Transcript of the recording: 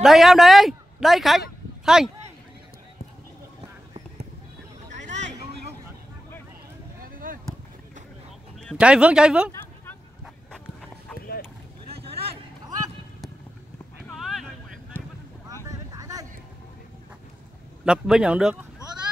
Đây em đây, đây Khánh, Thành. Chạy Vương, chạy Vương. Đập bên nhau được.